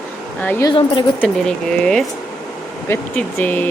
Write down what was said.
Use ಮನ್ಪರೆ ಗೊತ್ತುಂಡು ಇರೆಗ್? ಗೊತ್ತಿಜ್ಜೆ.